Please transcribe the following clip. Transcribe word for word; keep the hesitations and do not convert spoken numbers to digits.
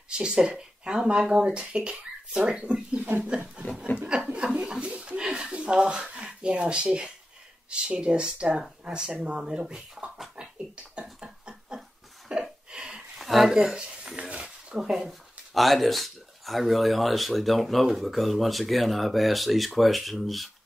She said, "How am I going to take care of three men?" Oh, you know, she, she just, uh, I said, "Mom, it'll be all right." I just, Yeah. Go ahead. I just, I really honestly don't know because once again, I've asked these questions.